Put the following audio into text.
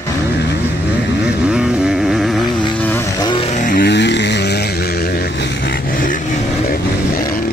(no speech)